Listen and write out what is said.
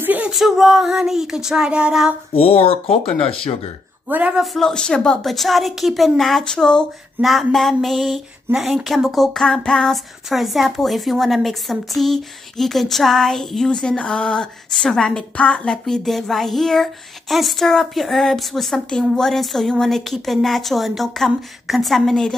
If you're into raw honey, you can try that out. Or coconut sugar. Whatever floats your boat, but try to keep it natural, not man-made, nothing chemical compounds. For example, if you want to make some tea, you can try using a ceramic pot like we did right here and stir up your herbs with something wooden, so you want to keep it natural and don't come contaminated.